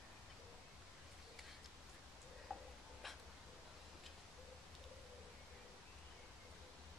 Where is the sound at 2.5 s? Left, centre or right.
Centre.